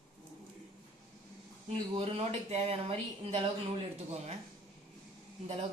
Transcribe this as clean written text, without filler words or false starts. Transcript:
உங்களுக்கு ஒரு நோட்டுக்கு தேவையான மாதிரி இந்த அளவுக்கு நூல் எடுத்துக்கோங்க. இந்த அளவுக்கு.